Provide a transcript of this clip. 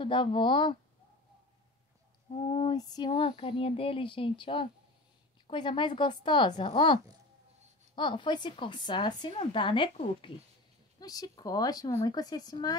Da avó. Oi, ó, a carinha dele, gente, ó. Que coisa mais gostosa, ó. Ó, foi se coçar, assim não dá, né, Cookie? Um chicote, mamãe, cocei esse.